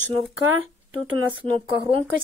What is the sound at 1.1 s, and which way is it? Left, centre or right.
Speech, centre.